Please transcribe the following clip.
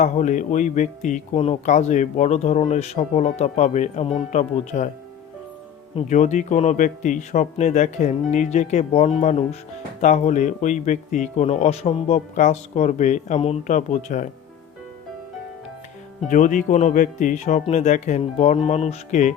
তাহলে ওই ব্যক্তি কোনো কাজে বড় ধরনের সফলতা পাবে এমনটা বোঝায়। যদি কোনো ব্যক্তি স্বপ্নে দেখেন নিজেকে বন মানুষ, তাহলে ওই ব্যক্তি কোনো অসম্ভব কাজ করবে এমনটা বোঝায়। যদি কোনো ব্যক্তি স্বপ্নে দেখেন বন মানুষকে।